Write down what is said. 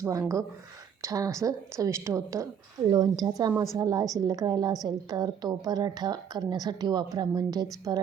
वांगं छान असं चविष्ट होतं. लोणच्याचा मसाला शिल्लक राहिला असेल तर तो पराठा करण्यासाठी वापरा, म्हणजेच.